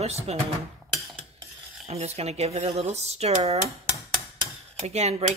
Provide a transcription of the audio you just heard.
Spoon. I'm just going to give it a little stir. Again, break.